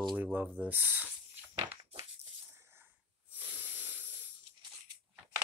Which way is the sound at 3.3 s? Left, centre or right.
Right.